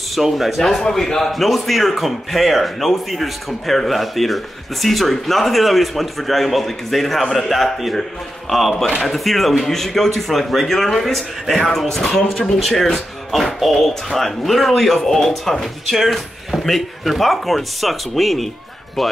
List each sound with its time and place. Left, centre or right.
0.1 s speech: centre
0.6 s speech: centre
12.0 s speech: centre